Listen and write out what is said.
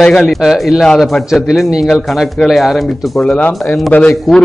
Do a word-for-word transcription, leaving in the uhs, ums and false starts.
இல்லாத பட்சத்திலும் நீங்கள் கணக்குகளை ஆரம்பித்துக் கொள்ளலாம் என்பதை கூறி.